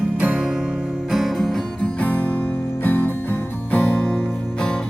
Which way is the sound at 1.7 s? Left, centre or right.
Centre.